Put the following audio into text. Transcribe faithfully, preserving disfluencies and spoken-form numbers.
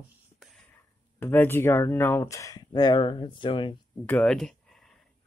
The veggie garden out there is doing good.